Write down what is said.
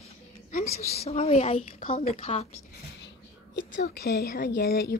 I'm so sorry I called the cops. It's okay, I get it. You